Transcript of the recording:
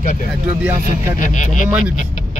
Aduro bi nso nka dɛm, nti ɔmo ma no bi.